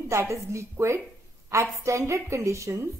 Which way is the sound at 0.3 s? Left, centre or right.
Right.